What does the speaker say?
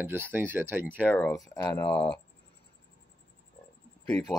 And just things get taken care of, and people